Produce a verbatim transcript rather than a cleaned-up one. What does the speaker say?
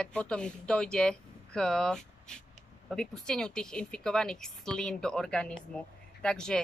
Tak potom dojde k vypusteniu tých infikovaných slín do organizmu. Takže